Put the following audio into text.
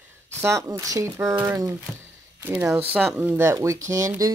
Something cheaper and, you know, something that we can do.